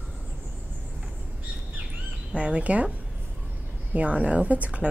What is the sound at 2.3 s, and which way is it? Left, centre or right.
Speech, right.